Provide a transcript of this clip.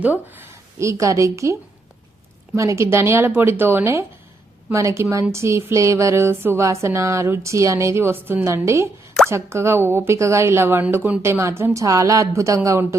ఈ కర్రీకి మనకి ధనియాల పొడితోనే మనకి మంచి ఫ్లేవర్, సువాసన, రుచి అనేది వస్తుందండి. చక్కగా ఓపికగా ఇలా వండుకుంటే మాత్రం చాలా అద్భుతంగా ఉంటుంది.